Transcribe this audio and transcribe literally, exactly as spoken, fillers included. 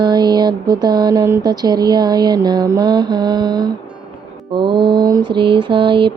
సాయి అద్భుతానంతచర్యాయ నమః. ఓం శ్రీ సాయి.